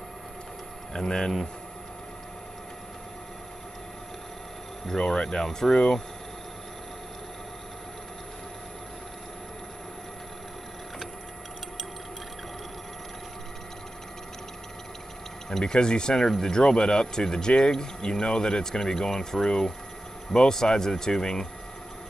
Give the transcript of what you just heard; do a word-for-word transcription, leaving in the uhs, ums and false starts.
And then drill right down through. And because you centered the drill bit up to the jig, you know that it's gonna be going through both sides of the tubing.